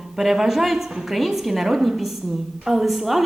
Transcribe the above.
Переважають українські народні пісні. Але славі.